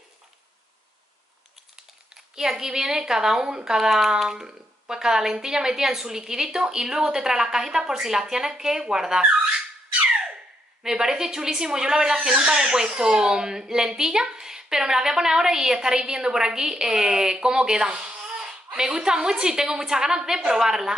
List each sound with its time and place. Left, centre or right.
2.3 s speech: centre
10.8 s speech: centre
18.2 s a sound: right
18.8 s speech: right